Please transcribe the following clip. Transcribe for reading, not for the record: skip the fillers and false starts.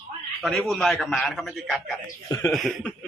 ตอนนี้วุ่นวายกับหมานะครับไม่จะกัดกัน